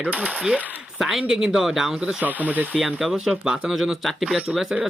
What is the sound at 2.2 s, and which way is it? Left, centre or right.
Speech, right.